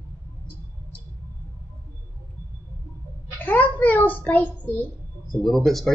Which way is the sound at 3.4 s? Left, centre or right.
Left.